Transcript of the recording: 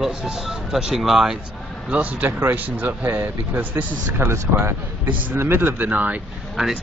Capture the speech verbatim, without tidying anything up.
Lots of flashing lights, lots of decorations up here because this is Colour Square. This is in the middle of the night and it's